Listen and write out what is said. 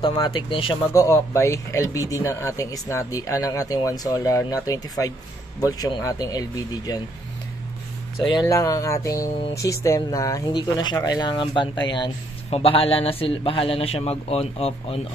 Automatic din siya mag-off by LVD ng ating Isnati, ng ating One Solar na 25 volts yung ating LVD dyan. So yan lang ang ating system na hindi ko na siya kailangan bantayan. Bahala na siya mag on off on.